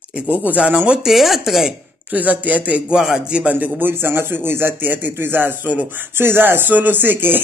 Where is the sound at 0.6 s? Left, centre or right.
Right.